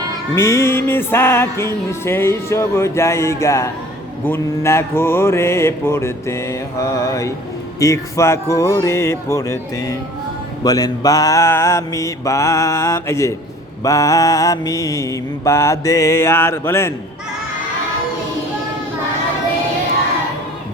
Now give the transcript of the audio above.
মিম সাকিন সেই সব জায়গা গুন্না করে পড়তে হয়, ইকফা করে পড়তে। বলেন বা মি বা, এই যে বা মিম বাদে আর বলেন।